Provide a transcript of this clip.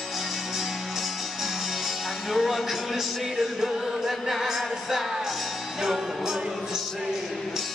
I know I could have saved a love that night if I know what to say.